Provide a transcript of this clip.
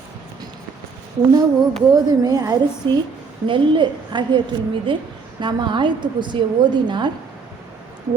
உணவு, கோதுமை, அரிசி, நெல் ஆகியவற்றின் மீது நாம் ஆயத்து குர்சியை ஓதினால்.